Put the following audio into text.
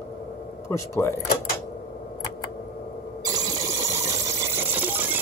Push play.